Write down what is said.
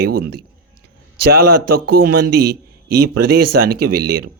ఉంది. చాలా తక్కువ మంది ఈ ప్రదేశానికి వెళ్ళారు.